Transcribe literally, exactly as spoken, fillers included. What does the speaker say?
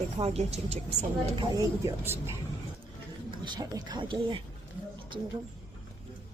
E K G çekecek sanırım. E K G'ye gidiyorum şimdi. Arkadaşlar, E K G'ye gidiyorum.